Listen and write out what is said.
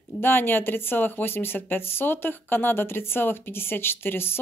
Дания 3,85, Канада 3,54.